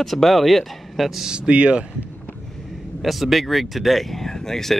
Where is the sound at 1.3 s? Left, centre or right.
Right.